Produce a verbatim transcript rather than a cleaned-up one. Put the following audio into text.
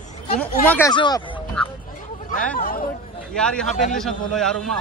उमा, उमा कैसे हो आप? हैं यार यहाँ पे इंग्लिश मत बोलो यार उमा।